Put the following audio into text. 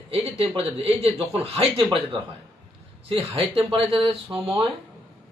এই যে টেম্পারেচার, এই যে যখন হাই টেম্পারেচারটা হয়, সেই হাই টেম্পারেচারের সময়।